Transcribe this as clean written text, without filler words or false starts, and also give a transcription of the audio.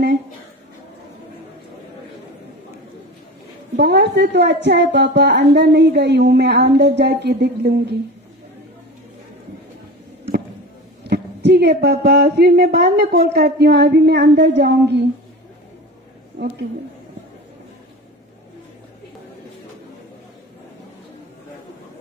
बाहर से तो अच्छा है पापा, अंदर नहीं गई हूँ मैं, अंदर जाके देख लूंगी। ठीक है पापा, फिर मैं बाद में कॉल करती हूँ, अभी मैं अंदर जाऊंगी। ओके।